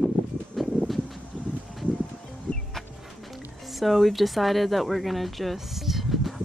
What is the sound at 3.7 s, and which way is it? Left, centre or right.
Speech, centre.